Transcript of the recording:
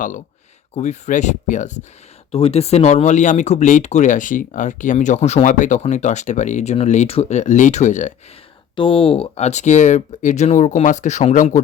ভালো, খুবই ফ্রেশ পেঁয়াজ। তো হইতেছে নর্মালি আমি খুব লেট করে আসি আর কি, আমি যখন সময় পাই তখনই তো আসতে পারি, এর জন্য লেট লেট হয়ে যায়। তো আজকে এর জন্য ওরকম আজকে সংগ্রাম।